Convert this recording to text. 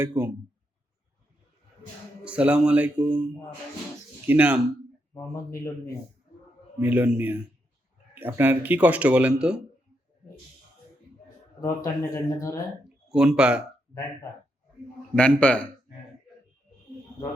আলাইকুম। আসসালামু আলাইকুম। কি নাম? মোহাম্মদ মিলন মিয়া। মিলন মিয়া। আপনার কি কষ্ট বলেন তো? রড টান্নে টান্নে ধরে। কোন পা? ডান পা। ডান পা? হ্যাঁ। রড।